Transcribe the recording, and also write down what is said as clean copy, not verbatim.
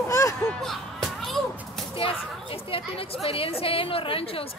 Este ya tiene experiencia ahí en los ranchos.